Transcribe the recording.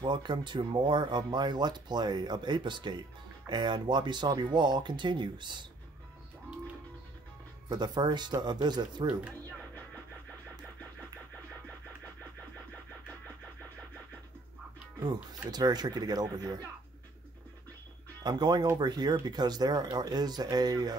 Welcome to more of my Let's Play of Ape Escape, and Wabisabi Wall continues for the first visit through. Ooh, it's very tricky to get over here. I'm going over here because there is a